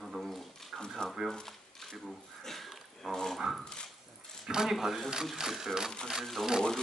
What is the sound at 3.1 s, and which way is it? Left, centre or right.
Speech, centre.